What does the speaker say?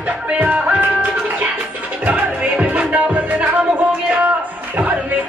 ٹپیا۔ 18ویں منڈا بدنام ہو گیا، 18ویں۔